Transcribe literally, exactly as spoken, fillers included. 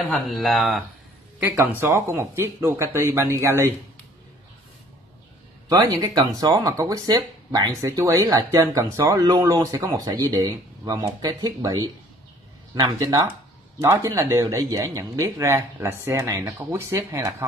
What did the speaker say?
Hình là cái cần số của một chiếc Ducati Panigale. Với những cái cần số mà có quick shift, bạn sẽ chú ý là trên cần số luôn luôn sẽ có một sợi dây điện và một cái thiết bị nằm trên đó. Đó chính là điều để dễ nhận biết ra là xe này nó có quick shift hay là không.